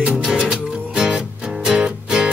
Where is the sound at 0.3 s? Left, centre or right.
Centre.